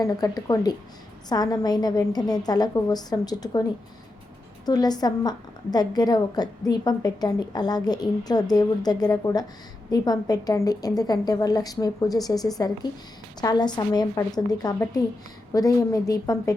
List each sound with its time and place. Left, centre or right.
0.0 s a woman's voice: centre